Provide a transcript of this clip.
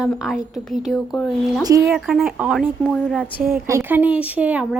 আর একটু ভিডিও করে নিলাম। চিড়িয়াখানায় অনেক ময়ূর আছে। এখানে এসে আমরা।